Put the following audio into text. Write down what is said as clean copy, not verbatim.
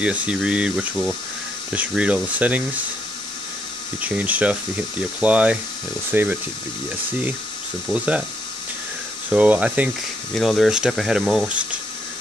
ESC read, which will just read all the settings. If you change stuff, you hit the apply, it'll save it to the ESC. Simple as that. So I think, you know, they're a step ahead of most.